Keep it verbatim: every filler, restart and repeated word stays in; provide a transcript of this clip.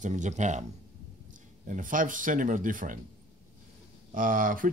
In Japan, and five centimeter different, uh, which.